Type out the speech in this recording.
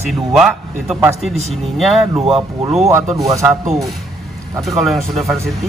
2 itu pasti di sininya 20 atau 21. Tapi kalau yang sudah versi